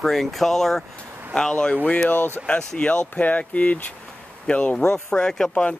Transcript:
Gray in color, alloy wheels, SEL package. Got a little roof rack up on